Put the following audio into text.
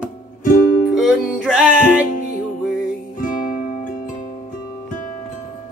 Couldn't drag me away.